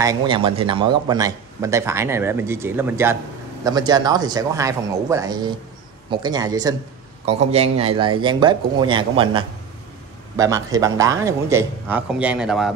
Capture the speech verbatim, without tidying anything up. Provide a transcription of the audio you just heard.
Thang của nhà mình thì nằm ở góc bên này, bên tay phải này, để mình di chuyển lên bên trên. Lên bên trên đó thì sẽ có hai phòng ngủ với lại một cái nhà vệ sinh. Còn không gian này là gian bếp của ngôi nhà của mình nè. Bề mặt thì bằng đá nha quý anh chị. Ở không gian này là.